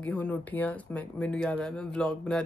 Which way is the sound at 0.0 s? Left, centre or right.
Centre.